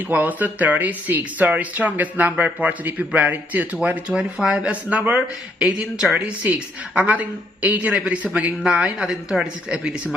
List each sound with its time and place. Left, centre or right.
0.1 s speech: right
4.1 s speech: centre